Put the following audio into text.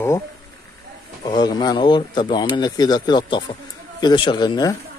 اهو يا جماعة نور. طب لو عملنا كده كده اتطفى، كده شغلناه.